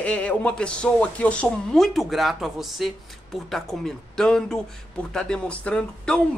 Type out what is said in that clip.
Uma pessoa que eu sou muito grato a você por estar comentando, por estar demonstrando tão